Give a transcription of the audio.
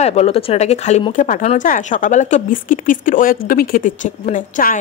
বলো তো, ছেলেটাকে খালি মুখে পাঠানো যায়? সকালবেলা কেউ বিস্কিট ফিস্কিট ও একদমই খেতে ইচ্ছে মানে চায়।